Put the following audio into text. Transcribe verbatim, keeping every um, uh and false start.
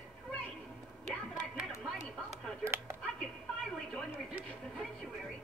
Great! Now that I've met a mighty Vault Hunter, I can finally join the Resistance in Sanctuary.